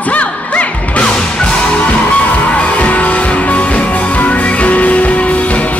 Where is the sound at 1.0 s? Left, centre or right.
Left.